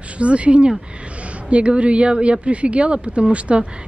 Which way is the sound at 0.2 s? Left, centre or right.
Right.